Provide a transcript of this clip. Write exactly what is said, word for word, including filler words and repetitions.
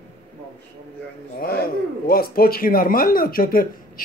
Я не знаю. А, у вас почки нормально? Что-то.